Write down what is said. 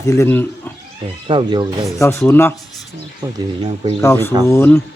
ที่เล่น เออเก้าเดียวก็ได้ 90เนาะ ก็จะยังเป็น 90